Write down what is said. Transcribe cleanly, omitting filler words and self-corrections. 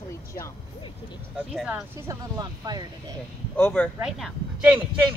Jump. Okay. She's a little on fire today. Okay. Over. Right now. Jamie, Jamie.